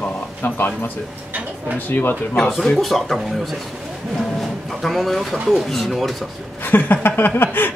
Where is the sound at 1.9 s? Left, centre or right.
Left.